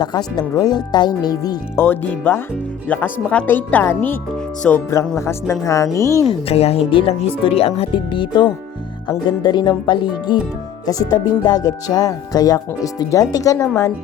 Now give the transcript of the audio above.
Lakas ng Royal Thai Navy. O di ba? Lakas maka-Titanic. Sobrang lakas ng hangin. Kaya hindi lang history ang hatid dito. Ang ganda rin ng paligid kasi tabing dagat siya. Kaya kung estudyante ka naman,